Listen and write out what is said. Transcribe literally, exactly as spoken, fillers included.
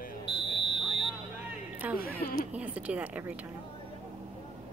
All right, he has to do that every time.